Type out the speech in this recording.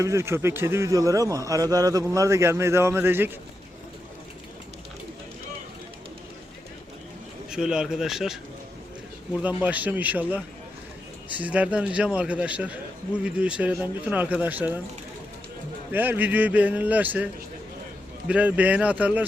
Köpek kedi videoları ama arada arada bunlar da gelmeye devam edecek. Şöyle arkadaşlar. Buradan başlayacağım inşallah. Sizlerden ricam arkadaşlar. Bu videoyu seyreden bütün arkadaşlardan eğer videoyu beğenirlerse birer beğeni atarlar.